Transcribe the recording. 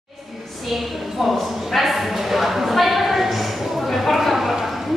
7, 8. Раз, два.